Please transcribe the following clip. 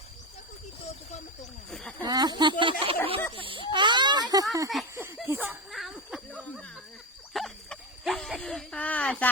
เจ้าคือกี่ตัวทุกคนมาตรง